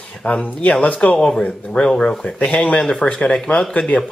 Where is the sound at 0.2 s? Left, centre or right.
Left.